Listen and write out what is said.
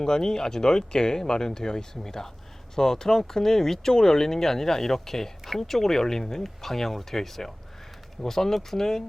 공간이 아주 넓게 마련되어 있습니다. 그래서 트렁크는 위쪽으로 열리는 게 아니라 이렇게 한쪽으로 열리는 방향으로 되어 있어요. 그리고 썬루프는